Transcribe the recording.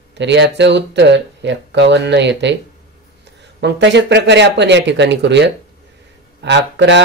तर याचं उत्तर 51 येते. मग तशाच प्रकारे आपण या ठिकाणी करूयात. 11.